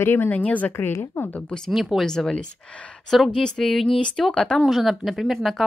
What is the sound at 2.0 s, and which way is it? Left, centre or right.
Speech, centre.